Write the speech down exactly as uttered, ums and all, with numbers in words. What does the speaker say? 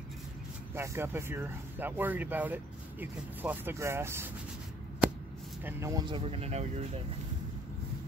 Back up if you're that worried about it. You can fluff the grass, and no one's ever gonna know you're there.